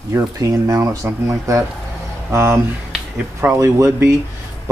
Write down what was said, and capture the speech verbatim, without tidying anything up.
European mount or something like that. Um, it probably would be.